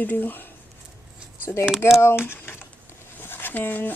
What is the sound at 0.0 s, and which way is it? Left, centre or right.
Speech, left.